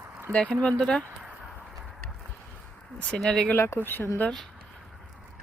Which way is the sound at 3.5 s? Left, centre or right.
Left.